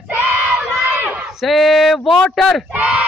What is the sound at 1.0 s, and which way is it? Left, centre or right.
Speech, centre.